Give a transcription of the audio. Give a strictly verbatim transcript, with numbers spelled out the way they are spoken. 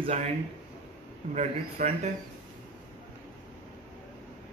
Design embroidered front है।